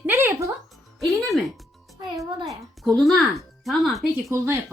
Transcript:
Nereye yapalım? Eline mi? Hayır, buraya. Koluna. Tamam, peki koluna yapalım.